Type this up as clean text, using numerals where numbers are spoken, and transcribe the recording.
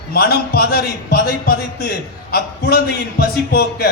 மனம் பதறி பதை பதைத்து அக்குழந்தையின் பசி போக்க.